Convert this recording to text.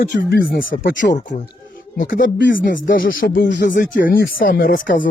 Против бизнеса, подчеркиваю. Но когда бизнес, даже чтобы уже зайти, они сами рассказывают.